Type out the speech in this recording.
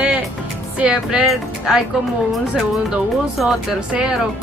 Siempre hay como un segundo uso, tercero,